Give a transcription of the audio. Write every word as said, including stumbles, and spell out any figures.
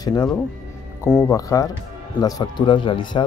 Cómo bajar las facturas realizadas.